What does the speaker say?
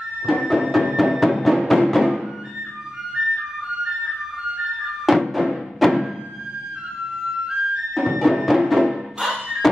(no speech)